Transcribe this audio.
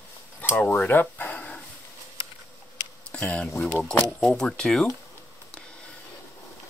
Power it up, and we will go over to